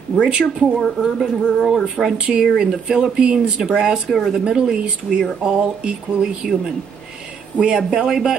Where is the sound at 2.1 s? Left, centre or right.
Centre.